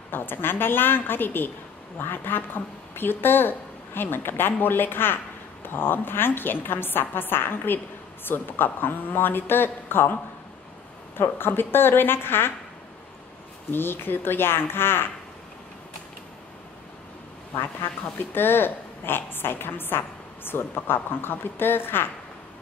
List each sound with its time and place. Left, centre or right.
0.1 s a woman's voice: left
11.1 s a woman's voice: left
13.7 s a woman's voice: left
18.3 s a woman's voice: left